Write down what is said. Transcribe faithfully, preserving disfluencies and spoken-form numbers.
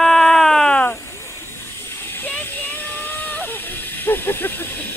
¡Qué miedo!